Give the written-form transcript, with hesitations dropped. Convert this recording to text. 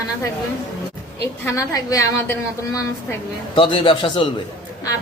থানা থাকবে, এই থানা থাকবে, আমাদের মতন মানুষ থাকবে, ততদিন ব্যবসা চলবে। আর।